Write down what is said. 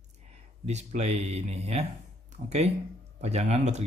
display ini ya. Oke, pajangan.